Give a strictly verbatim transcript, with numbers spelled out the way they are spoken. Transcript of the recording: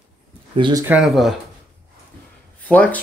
Is just kind of a flex.